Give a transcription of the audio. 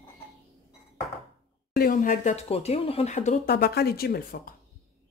نخليهم هكذا de côté ونروحو نحضروا الطبقة اللي تجي من الفوق.